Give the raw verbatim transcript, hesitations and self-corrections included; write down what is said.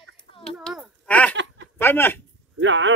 À, phải mà.